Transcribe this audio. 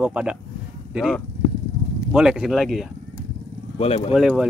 Pada. Jadi boleh kesini lagi ya? Boleh, boleh. Boleh, boleh.